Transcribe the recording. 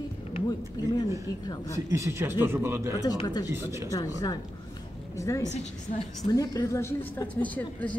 Мой племянник играл. Да. И сейчас тоже молодая. Подожди, подожди, и сейчас да, знаю. Знаешь, мне предложили стать вице-президентом.